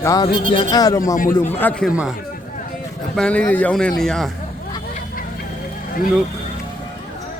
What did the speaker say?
ဒါအခုပြန်အဲ့တော့မှမလို့မအပ်ခင်မှာအပန်းလေးတွေရောင်းတဲ့နေရာဒီလို။